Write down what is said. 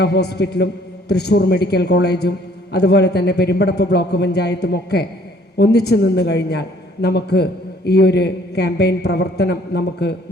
ഹോസ്പിറ്റലും തൃശ്ശൂർ മെഡിക്കൽ കോളേജും അതുപോലെ തന്നെ പെരുമ്പടപ്പ് ബ്ലോക്ക് പഞ്ചായത്തുമൊക്കെ ഒന്നിച്ചു നിന്ന് കഴിഞ്ഞാൽ നമുക്ക് ഈ ഒരു ക്യാമ്പയിൻ പ്രവർത്തനം നമുക്ക്